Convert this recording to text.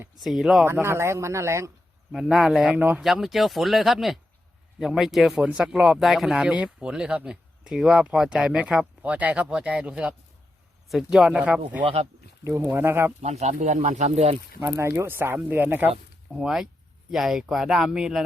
สี่รอบนะครับ มันหน้าแรงมันหน้าแรง มันหน้าแรงเนาะ ยังไม่เจอฝนเลยครับนี่ ยังไม่เจอฝนสักรอบได้ขนาดนี้ ยังไม่เจอฝนเลยครับนี่ ถือว่าพอใจไหมครับ พอใจครับพอใจดูสิครับ สุดยอดนะครับ ดูหัวครับ ดูหัวนะครับ มัน3 เดือนมัน3 เดือน มันอายุ3 เดือนนะครับ หัวใหญ่กว่าด้ามมีดแล้ว